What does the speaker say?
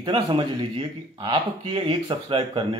इतना समझ लीजिए कि आपके एक सब्सक्राइब करने।